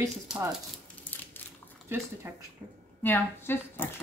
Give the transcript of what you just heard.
Reese's Puffs. Just the texture. Yeah, it's just texture.